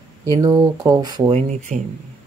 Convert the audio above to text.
You no call for anything.